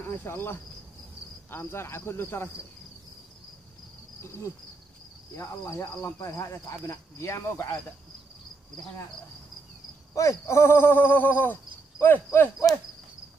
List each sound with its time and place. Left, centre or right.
0.0 s cricket: left
1.5 s speech: left
5.4 s speech: left
6.1 s speech: left
10.1 s speech: left